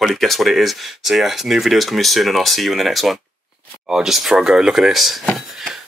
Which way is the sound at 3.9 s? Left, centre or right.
Centre.